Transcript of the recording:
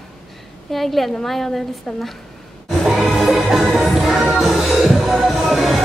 Jeg gleder meg, og det blir spennende.